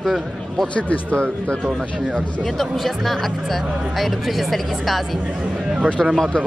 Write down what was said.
Pocity z této dnešní akce? Je to úžasná akce a je dobře, že se lidi schází. Proč to nemáte v